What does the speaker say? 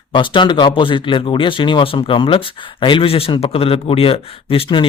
Bus ஸ்டாண்டுக்கு ஆப்போசிட்டில் இருக்கக்கூடிய ஸ்ரீனிவாசம் complex, railway station பக்கத்தில் இருக்கக்கூடிய விஷ்ணு.